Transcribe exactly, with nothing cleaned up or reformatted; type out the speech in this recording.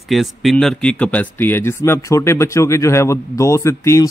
के स्पिनर की कैपेसिटी है, जिसमें आप छोटे बच्चों के जो है वो दो से तीन।